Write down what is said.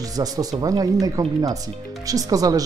Zastosowania innej kombinacji. Wszystko zależy.